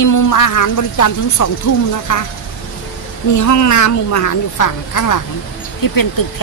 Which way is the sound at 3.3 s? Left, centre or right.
Left.